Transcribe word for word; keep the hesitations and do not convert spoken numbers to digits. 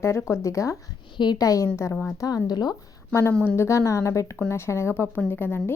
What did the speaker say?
Water కొద్దిగా heat అయిన తర్వాత అందులో మనం ముందుగా నానబెట్టుకున్న శనగపప్పు ఉంది కదండి.